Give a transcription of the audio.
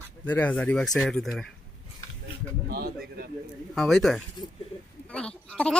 इधर है हजारीबाग शहर, उधर है। हाँ वही तो है।